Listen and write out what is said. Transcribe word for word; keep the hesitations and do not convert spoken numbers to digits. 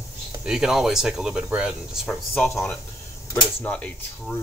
Now, you can always take a little bit of bread and just sprinkle some salt on it, but it's not a true